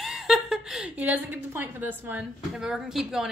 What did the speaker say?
He doesn't get the point for this one, but we're going to keep going.